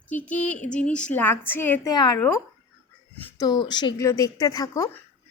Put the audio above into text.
কি কি জিনিস লাগছে এতে আরও, তো সেগুলো দেখতে থাকো।